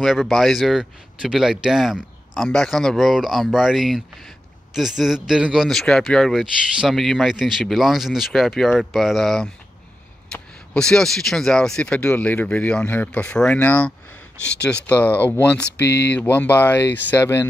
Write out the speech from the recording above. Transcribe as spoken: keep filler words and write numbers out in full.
Whoever buys her to be like, damn, I'm back on the road, I'm riding. This didn't go in the scrapyard, which some of you might think she belongs in the scrapyard, but uh, we'll see how she turns out. I'll see if I do a later video on her. But for right now, it's just a, a one speed, one by seven.